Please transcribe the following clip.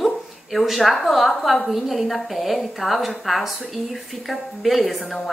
Eu já coloco a aguinha ali na pele e tal, já passo e fica beleza, não.